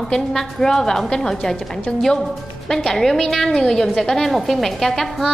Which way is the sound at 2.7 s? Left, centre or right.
Centre.